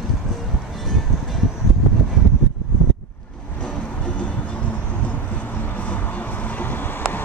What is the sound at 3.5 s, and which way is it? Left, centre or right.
Vehicle, left.